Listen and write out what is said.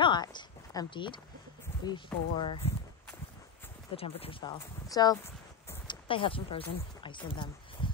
Not emptied before the temperatures fell. So they have some frozen ice in them.